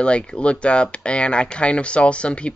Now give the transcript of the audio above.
Like, looked up and I kind of saw some people.